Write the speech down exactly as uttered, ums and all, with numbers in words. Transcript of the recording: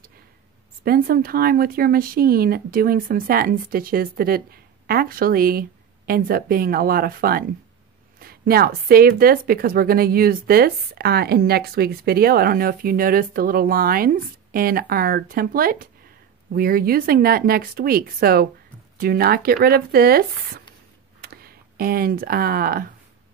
Spend some time with your machine doing some satin stitches that it actually ends up being a lot of fun. Now save this because we're gonna use this, uh, in next week's video. I don't know if you noticed the little lines in our template. We are using that next week, so do not get rid of this. And, uh,